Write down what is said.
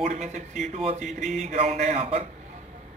Board में सिर्फ C2 और C3 ही ग्राउंड है यहाँ पर।